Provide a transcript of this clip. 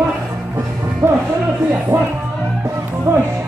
Gauche, ralentir, droite, gauche.